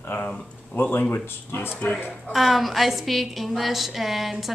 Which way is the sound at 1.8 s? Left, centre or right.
Left.